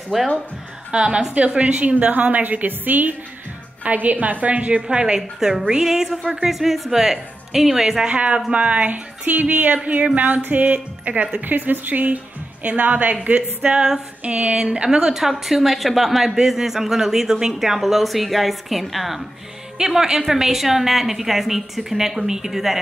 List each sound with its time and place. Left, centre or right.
0.1 s speech: centre
0.9 s a woman's voice: right
3.8 s a woman's voice: right
4.8 s a woman's voice: right
8.0 s a woman's voice: right
14.9 s speech: centre
19.8 s speech: centre